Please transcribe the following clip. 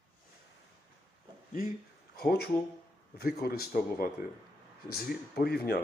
І хочу використовувати, порівняти.